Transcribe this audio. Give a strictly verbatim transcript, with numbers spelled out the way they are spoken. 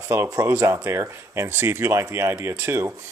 Fellow pros out there and see if you like the idea too.